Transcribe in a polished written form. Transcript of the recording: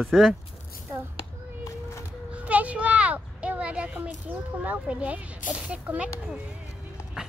Você? Tô. Pessoal, eu vou dar comidinha pro meu filho. Ele precisa comer tudo.